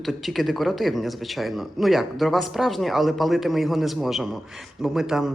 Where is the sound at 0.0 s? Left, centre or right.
Centre.